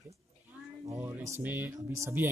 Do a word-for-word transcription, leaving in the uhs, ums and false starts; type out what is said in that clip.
और इसमें अभी सभी।